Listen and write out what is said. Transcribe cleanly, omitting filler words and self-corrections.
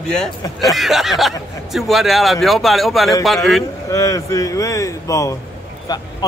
Bière. Tu bois derrière la bière, on peut aller prendre une. Oui, bon.